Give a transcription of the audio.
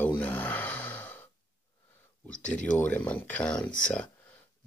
Una ulteriore mancanza.